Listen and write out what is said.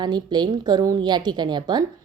आणि प्लेन करून या ठिकाणी आपण.